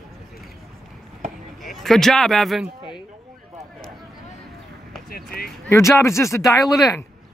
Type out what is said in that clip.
Good job, Evan. Your job is just to dial it in.